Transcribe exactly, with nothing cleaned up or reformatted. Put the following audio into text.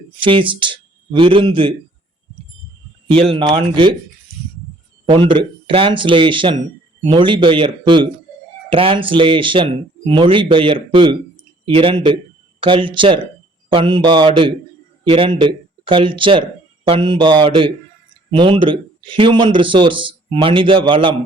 Feast விருந்து. இயல் நான்கு. ஒன்று, டிரான்ஸ்லேஷன் மொழிபெயர்ப்பு. டிரான்ஸ்லேஷன் மொழிபெயர்ப்பு. இரண்டு, கல்ச்சர் பண்பாடு. இரண்டு, கல்ச்சர் பண்பாடு. மூன்று, ஹியூமன் ரிசோர்ஸ் மனித வளம்.